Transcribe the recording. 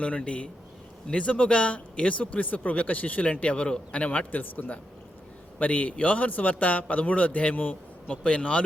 నుండి నిజముగా యేసుక్రీస్తు ప్రభు యొక్క శిష్యులంటే ఎవరు అనే మాట తెలుసుకుందాం. మరి యోహాను సువార్త 13వ అధ్యాయము 34.